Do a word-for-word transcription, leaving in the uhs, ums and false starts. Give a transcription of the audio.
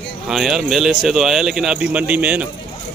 हाँ यार, मेले से तो आया, लेकिन अभी मंडी में है ना।